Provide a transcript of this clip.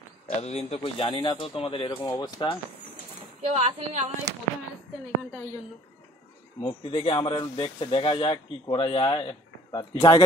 এতদিন তো কই জানি না তো তোমাদের এরকম অবস্থা। কেউ আসেনি, আপনারা এই প্রথম এসেছেন এখানটা, এই জন্য। মুক্তি দেখে আমরা দেখছে, দেখা যাক কি করা যায় তার ঠিক। জায়গা।